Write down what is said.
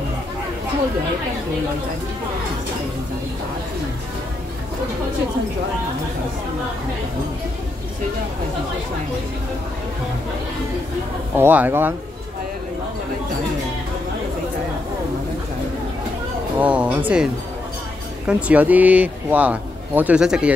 初時佢跟住個女仔，點知揾條細人仔打尖，即係趁咗你行嘅時候先入佢，死得費事出聲。我啊，你講緊？係啊，另外一個僆仔嚟，另外一個死仔啊，嗰個唔係僆仔。哦，咁先，跟住有啲哇，我最想食嘅嘢。